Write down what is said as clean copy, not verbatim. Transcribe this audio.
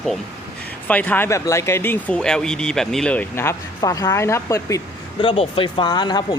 ผม ไฟท้ายแบบ Light Guiding Full LED แบบนี้เลยนะครับ ฝาท้ายนะครับเปิดปิดระบบไฟฟ้านะครับผม